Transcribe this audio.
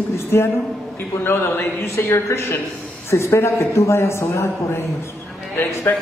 Cristiano, People know that when you say you're a Christian, se espera que tú vayas a orar por ellos. They expect.